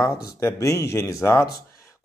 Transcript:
Até bem higienizados.